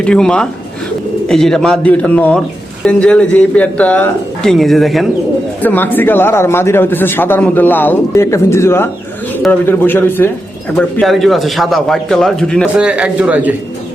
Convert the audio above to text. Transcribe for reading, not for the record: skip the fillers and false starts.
হুমা, এই যে এটা মাদি, এটা নর। এঞ্জেল, এই যে এই পেয়ারটা কিং, এই যে দেখেন মাক্সি কালার, আর মাদিরা হইতেছে সাদার মধ্যে লাল। এই একটা ফিঞ্চি জোড়া, ওর ভিতরে বসে রয়েছে। একবার পেয়ারি জোড়া আছে সাদা হোয়াইট কালার, ঝুটি আছে এক জোড়া, এই যে।